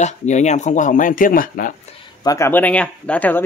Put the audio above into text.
Nhiều anh em không có học máy ăn thiết mà. Đó. Và cảm ơn anh em đã theo dõi.